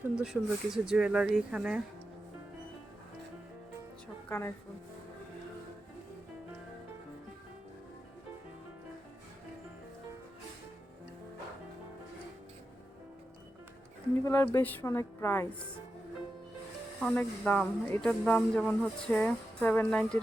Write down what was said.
সুন্দর সুন্দর কিছু জুয়েলারি এখানে, সব কানের ফুল। এগুলোর বেশ অনেক প্রাইস, অনেক দাম। এটার দাম যেমন হচ্ছে 799।